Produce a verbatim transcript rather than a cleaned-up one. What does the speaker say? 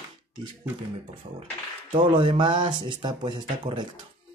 Discúlpenme, por favor. Todo lo demás está, pues, está correcto.